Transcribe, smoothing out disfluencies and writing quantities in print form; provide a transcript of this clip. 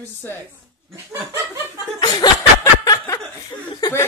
Give us a sec. Wait.